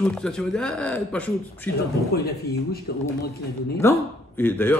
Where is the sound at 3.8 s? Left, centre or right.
Centre.